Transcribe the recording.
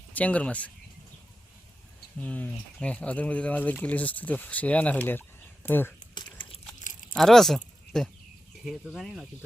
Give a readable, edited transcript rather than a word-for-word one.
চেঙ্গুর মাছ। হ্যাঁ, ওদের মধ্যে মাছ বের করলে সুস্থ তো সে আনা হইলে তো আরও আছে। খেয়ে তো জানি না কিন্তু।